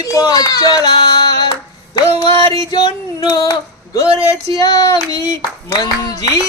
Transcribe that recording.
পথ চলার, তোমারই জন্য গড়েছি আমি মঞ্জিল।